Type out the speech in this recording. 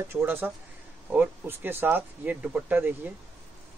चौड़ा सा, और उसके साथ ये दुपट्टा देखिए।